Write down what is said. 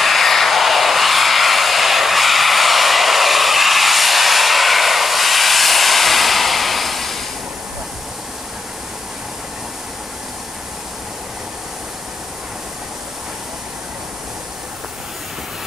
(no speech)